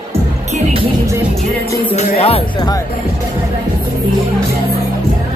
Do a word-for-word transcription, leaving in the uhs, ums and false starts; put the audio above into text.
Kitty, kitty, baby, get that thing. Say hi, say hi.